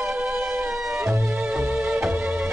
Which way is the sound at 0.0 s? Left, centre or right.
Centre.